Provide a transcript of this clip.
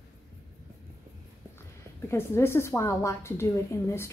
Because this is why I like to do it in this